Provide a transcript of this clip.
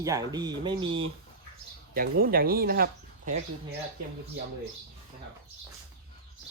อย่างดีไม่มี อย่างงู้นอย่างนี้นะครับ แท้คือแท้เทียมคือเทียมเลยนะครับ